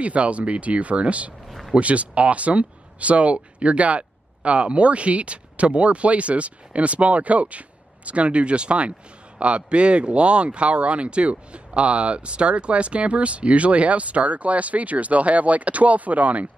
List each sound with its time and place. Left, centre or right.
0.0 s speech: right